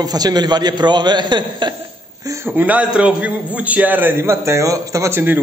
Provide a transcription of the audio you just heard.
Facendo le varie prove. Un altro VCR di Matteo sta facendo i